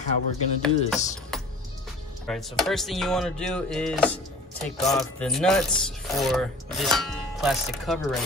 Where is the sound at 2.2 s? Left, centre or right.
Centre.